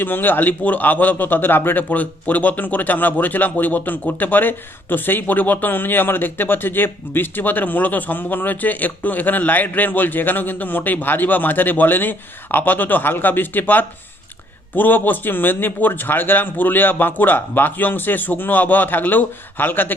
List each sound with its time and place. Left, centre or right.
0.0 s a man's voice: left